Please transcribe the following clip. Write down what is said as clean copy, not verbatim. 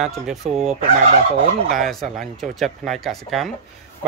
ជំរាបសួរពុកម៉ែបងប្អូនដែលស្រឡាញ់ចូលចិត្តផ្នែកកសិកម្ម។